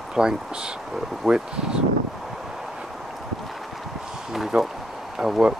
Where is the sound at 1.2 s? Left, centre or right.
Centre.